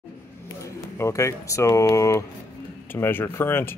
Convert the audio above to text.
Okay, so to measure current,